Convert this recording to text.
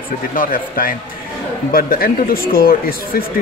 We did not have time. But the Antutu score is 50.